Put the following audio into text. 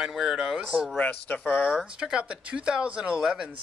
Weirdos. Christopher. Let's check out the 2011